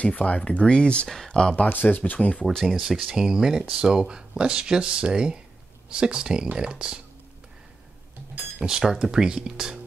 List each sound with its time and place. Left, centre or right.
0.0 s speech: left
1.0 s speech: centre
1.6 s speech: left
2.4 s speech: centre
3.1 s speech: centre
8.6 s speech: centre